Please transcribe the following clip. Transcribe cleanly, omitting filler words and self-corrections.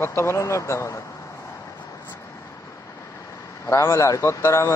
Katta bolalarda mana. Ramalar, katta rama.